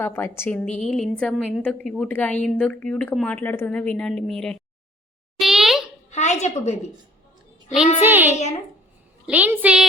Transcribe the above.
పాప వచ్చింది. లిన్సమ్మ ఎంత క్యూట్గా అయిందో, క్యూట్గా మాట్లాడుతుందో వినండి మీరే. హాయ్ చెప్పు బేబీ. Lindsey, Lindsey.